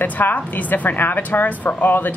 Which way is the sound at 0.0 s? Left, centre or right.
Left.